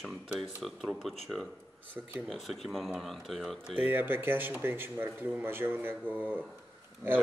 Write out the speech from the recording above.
Su trupučiu sukimo. Sukimo momento jo. Tai apie 40-50 arklių mažiau negu.